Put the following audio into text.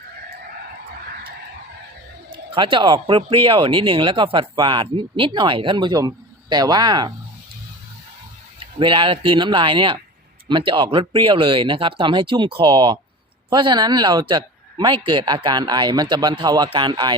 เขาจะออกเปรี้ยวๆนิดนึงแล้วก็ฝาดๆนิดหน่อยท่านผู้ชม แต่ว่า เวลากลืนน้ำลายเนี่ย มันจะออกรสเปรี้ยวเลยนะครับทำให้ชุ่มคอ เพราะฉะนั้นเราจะไม่เกิดอาการไอ มันจะบรรเทาอาการไอ